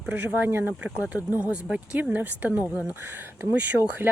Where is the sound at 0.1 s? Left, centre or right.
Right.